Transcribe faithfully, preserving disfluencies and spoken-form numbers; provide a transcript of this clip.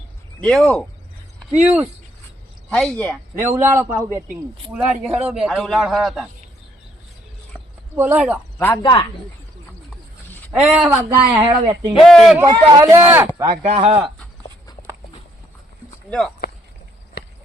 દેવ. પિયુષ. થઈ ગયા. લે ઉલાળો પાહુ બેટિંગ. ઉલાડી હેડો બે. હારું ઉલાળ હળો તાન. બોલો હેડો. વાઘા, એ વાઘા, હેડો બેટિંગ. એ પત્તા હાલે. વાઘા હ. લો.